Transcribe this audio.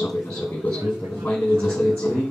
समेट्न सकेको छु। तर फाइनली जसरी छिरिङ।